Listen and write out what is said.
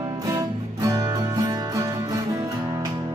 (no speech)